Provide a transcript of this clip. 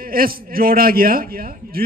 S जोड़ा गया।